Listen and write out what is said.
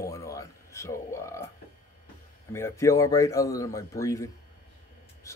On. So, I mean, I feel all right other than my breathing.